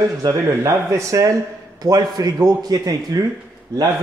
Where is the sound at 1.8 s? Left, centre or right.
Right.